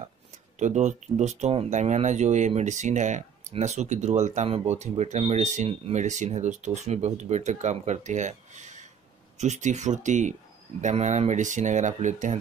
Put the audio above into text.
तो दोस्तों डामियाना जो ये मेडिसिन है नसों की दुर्बलता में बहुत ही बेटर मेडिसिन है दोस्तों, उसमें बहुत बेटर काम करती है। चुस्ती फुर्ती डामियाना मेडिसिन अगर आप लेते हैं।